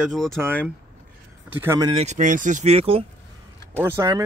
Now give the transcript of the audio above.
Schedule a time to come in and experience this vehicle or Siren.